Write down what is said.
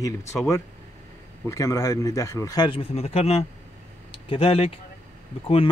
هي اللي بتصور، والكاميرا هذه من الداخل والخارج مثل ما ذكرنا. كذلك بيكون.